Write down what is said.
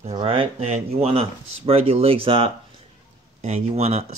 All right, and you want to spread your legs out and you want to